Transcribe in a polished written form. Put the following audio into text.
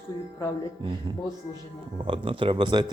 Правлять богослуження. Ладно, треба зайти.